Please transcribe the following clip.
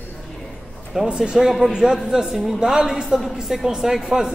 Então você chega para o objeto e diz assim: me dá a lista do que você consegue fazer.